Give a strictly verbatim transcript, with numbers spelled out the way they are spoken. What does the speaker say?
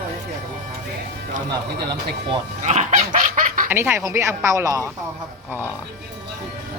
สมัครที่จะล้ำใส่คอร์ด อันนี้ถ่ายของพี่อังเปาเหรอ อ๋อ